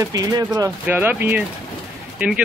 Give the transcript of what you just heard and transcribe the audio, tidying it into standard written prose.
P लें, ज़रा ज़्यादा पिए इनके।